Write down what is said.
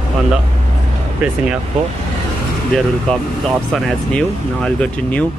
On the pressing F4, there will come the option as new. Now I'll go to new.